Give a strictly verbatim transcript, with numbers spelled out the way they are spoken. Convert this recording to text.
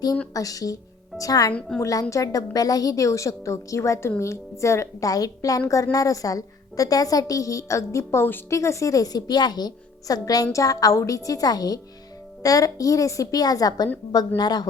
अशी छान मुलांच्या डब्यालाही देऊ शकतो किंवा तुम्ही जर डाएट प्लॅन करणार असाल तर त्यासाठी ही अगदी पौष्टिक अशी रेसिपी आहे, सगळ्यांच्या आवडीचीच आहे. तर ही रेसिपी आज आपण बघणार आहोत.